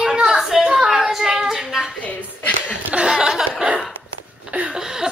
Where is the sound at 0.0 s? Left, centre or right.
Centre.